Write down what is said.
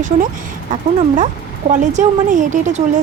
স্টেশনে। এখন আমরা কলেজেও মানে হেঁটে হেঁটে চলে।